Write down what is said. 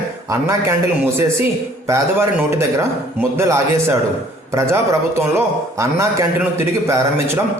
అన్నా క్యాంటీన్లు మూసేసి పేదవారి నోటి దగ్గర ముద్ద లాగేశాడు. ప్రజాప్రభుత్వంలో అన్నా క్యాంటీన్ను తిరిగి ప్రారంభించడం.